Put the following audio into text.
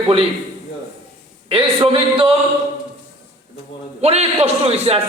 বলি, এই শ্রমিক দল অনেক কষ্ট হয়েছে।